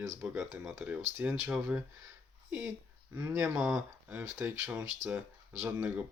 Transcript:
Jest bogaty materiał zdjęciowy i nie ma w tej książce żadnego.